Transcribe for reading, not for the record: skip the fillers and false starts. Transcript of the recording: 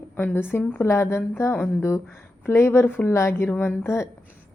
ಒಂದು ಸಿಂಪಲ್ ಆದಂಥ ಒಂದು ಫ್ಲೇವರ್ಫುಲ್ ಆಗಿರುವಂಥ.